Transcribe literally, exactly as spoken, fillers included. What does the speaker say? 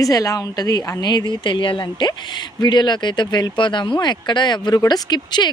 ఎలా ఉంటుంది అనేది తెలియాలంటే వీడియోలోకి అయితే వెళ్ళిపోదాము. ఎక్కడ ఎవరు కూడా స్కిప్ చేయ.